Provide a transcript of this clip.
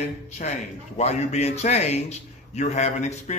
Changed. While you're being changed, you're having experience.